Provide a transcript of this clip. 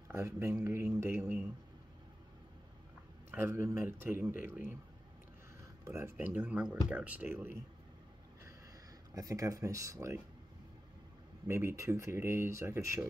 I've been reading daily. I've been meditating daily. But I've been doing my workouts daily. I think I've missed like maybe 2-3 days. I could show